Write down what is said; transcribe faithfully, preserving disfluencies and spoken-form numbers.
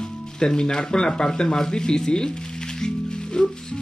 Terminar con la parte más difícil. Ups.